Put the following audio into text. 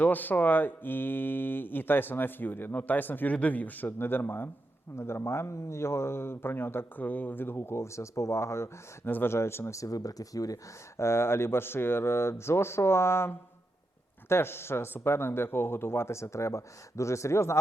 Джошуа і Тайсона Ф'юрі. Ну, Тайсон Ф'юрі довів, що не дарма. Не дарма про нього так відгукувався з повагою, незважаючи на всі вибрики Ф'юрі. Алі Башир. Джошуа теж суперник, до якого готуватися треба дуже серйозно.